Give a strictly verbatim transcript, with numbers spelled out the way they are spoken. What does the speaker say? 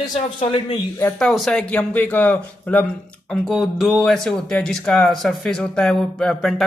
Of solid में ऐसा होता है कि हमको एक मतलब हमको दो ऐसे होते हैं जिसका सरफेस होता है वो पेंटा।